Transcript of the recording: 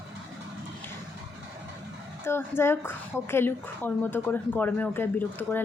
তো যাই হোক, ও খেলুক ওর মতো করে, গরমে ওকে বিরক্ত করে।